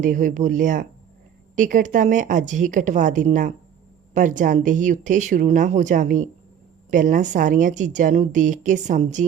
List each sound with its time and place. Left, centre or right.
0.0 s speech: right